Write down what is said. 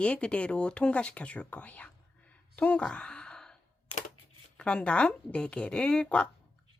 그대로 통과시켜 줄 거예요. 통과. 그런 다음 4개를 꽉.